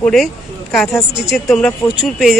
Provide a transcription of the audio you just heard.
করে কাঁথা স্টিচের তোমরা প্রচুর পেয়ে।